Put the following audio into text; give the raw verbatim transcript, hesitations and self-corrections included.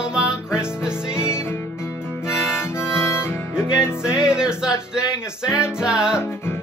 On Christmas Eve. You can say there's such thing as Santa.